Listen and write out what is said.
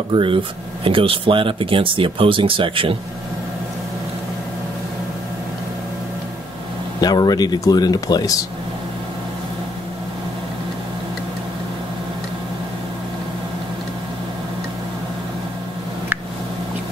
Groove and goes flat up against the opposing section. Now we're ready to glue it into place.